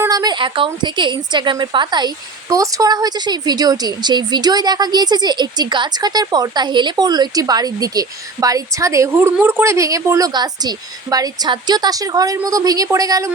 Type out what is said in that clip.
নামের অ্যাকাউন্ট থেকে ইনস্টাগ্রামের পাতায় পোস্ট করা হয়েছে সেই ভিডিওটি। সেই ভিডিওয় দেখা গিয়েছে যে একটি গাছ কাটার পর তা হেলে পড়লো একটি বাড়ির দিকে। বাড়ির ছাদে হুড়মুড় করে ভেঙে পড়লো গাছটি। বাড়ির ছাদটিও তাসের ঘরের মতো ভেঙে পড়ে গেল।